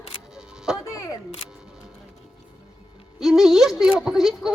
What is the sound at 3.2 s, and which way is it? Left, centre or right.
Speech, centre.